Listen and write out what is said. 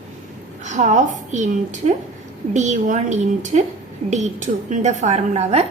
Half into d1 into d2 இந்த ஃபார்முலாவை.